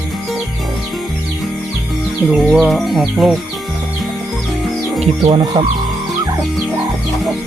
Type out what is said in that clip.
ดูว่าออกลูก กี่ตัวนะครับ